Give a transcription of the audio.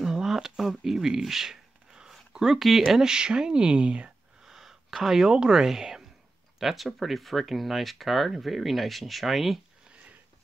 A lot of Eevees. Grookey and a shiny Kyogre. That's a pretty freaking nice card. Very nice and shiny.